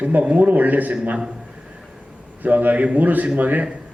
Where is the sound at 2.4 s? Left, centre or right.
Right.